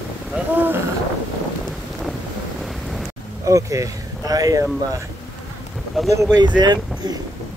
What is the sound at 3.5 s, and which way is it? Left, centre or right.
Speech, right.